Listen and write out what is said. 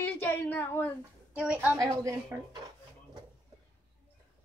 Getting that one. Do we, I hold it in front.